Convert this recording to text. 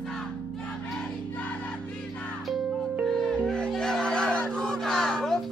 De América Latina. ¡Lleva la batuta!